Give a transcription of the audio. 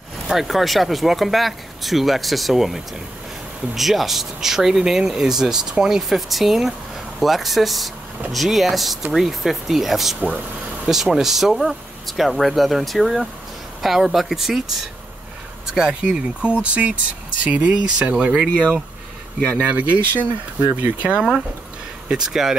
All right, car shoppers, welcome back to Lexus of Wilmington. Just traded in is this 2015 Lexus GS350 F Sport. This one is silver. It's got red leather interior, power bucket seats. It's got heated and cooled seats, CD, satellite radio. You got navigation, rear view camera. It's got